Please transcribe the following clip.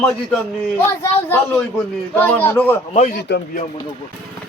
হামাই যিতাম নি? ও, যাও, যাও। ভালা অইবো নি? ও, আমার মনে কয় হামাই যিতাম গিয়া মনে কয়।